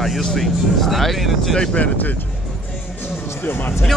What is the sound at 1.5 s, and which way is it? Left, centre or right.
Speech, centre.